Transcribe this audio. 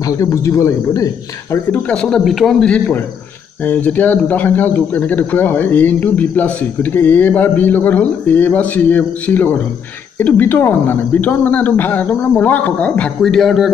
ভালকৈ বুজিব লাগিব দেই। আৰু এইটোক আচলতে বিতৰণ বিধিত পৰে। যেতিয়া দুটা সংখ্যা যোগ এনেকৈ দেখুওৱা হয়, a into b plus c, গতিকে এ এবাৰ বিৰ লগত হ'ল, এ এবাৰ চিৰ লগত হ'ল। এইটো বিতৰণ মানে এইটো একদম মানে মনত ৰাখক আৰু ভাগ কৰি দিয়াৰ দৰে।